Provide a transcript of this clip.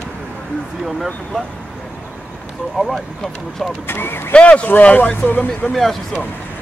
Is he American black? So all right, you come from the tribe of Judah. That's right. All right, so let me ask you something.